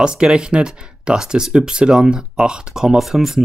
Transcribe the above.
Ausgerechnet, dass das y 8,59